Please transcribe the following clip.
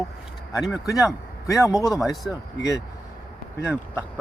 아니면 그냥 먹어도 맛있어요. 이게 그냥 딱.